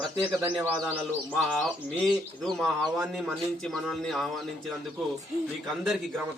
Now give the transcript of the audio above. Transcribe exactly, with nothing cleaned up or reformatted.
ప్రత్యేక ధన్యవాదాలు. మా మీరు మా ఆహ్వాన్ని మన్నించి మనల్ని ఆహ్వానించినందుకు మీకు అందరికీ గ్రామ.